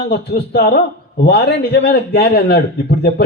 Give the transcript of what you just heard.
చూస్తారో వారే నిజమైన జ్ఞాని అన్నాడు. ఇప్పుడు చెప్పండి.